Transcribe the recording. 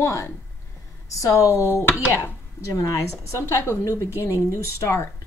So yeah, Geminis, some type of new beginning, new start.